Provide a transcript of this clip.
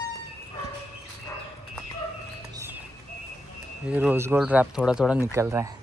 ये rose gold rap थोड़ा थोड़ा निकल रहा है।